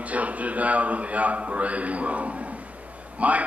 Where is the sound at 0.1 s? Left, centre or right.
Right.